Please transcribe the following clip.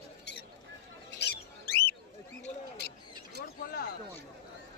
Road খোলা।